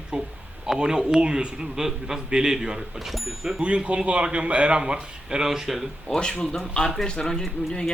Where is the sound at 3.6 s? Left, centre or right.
Right; by 5.8 s centre.